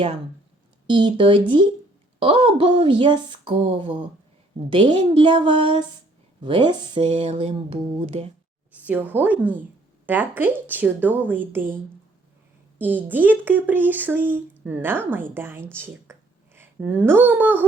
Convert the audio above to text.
І тоді обов'язково день для вас веселим буде. Сьогодні такий чудовий день. І дітки прийшли на майданчик. Нумо.